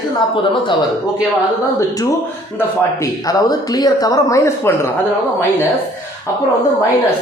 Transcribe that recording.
40 mm cover. ஓகேவா? அதுதான் இந்த 2, இந்த 40. அதாவது கிளியர் கவரை மைனஸ் பண்ணுறோம், அதனால தான் மைனஸ். அப்புறம் வந்து மைனஸ்.